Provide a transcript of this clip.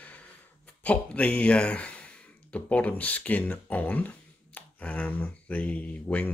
Pop the bottom skin on. The wing.